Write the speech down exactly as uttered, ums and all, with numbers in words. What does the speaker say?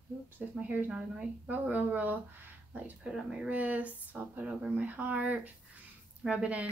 Oops, if my hair's not in the way. Roll, roll, roll. I like to put it on my wrists. I'll put it over my heart. Rub it in.